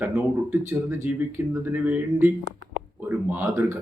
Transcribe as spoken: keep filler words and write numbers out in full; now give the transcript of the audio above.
തന്നോടൊട്ടിച്ചേർന്ന് ജീവിക്കുന്നതിന് വേണ്ടി ഒരു മാതൃക.